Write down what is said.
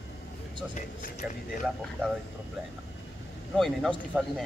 Non so se capite la portata del problema. Noi nei nostri fallimenti